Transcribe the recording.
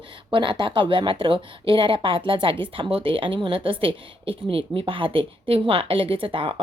पण आता काव्या मात्र येणाऱ्या पार्थला जागीच थांबवते आणि म्हणत असते, एक मिनिट, मी पाहते. तेव्हा लगेच आता.